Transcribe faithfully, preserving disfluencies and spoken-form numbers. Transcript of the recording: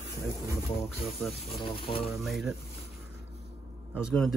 Open the box up, that's about how far I made it. I was gonna do